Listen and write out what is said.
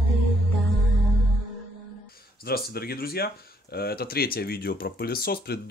Здравствуйте, дорогие друзья! Это третье видео про пылесос.